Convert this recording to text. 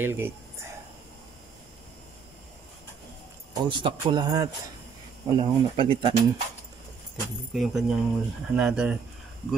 Tailgate. All stock po lahat. Wala akong napalitan. Tignan ko yung kanyang another.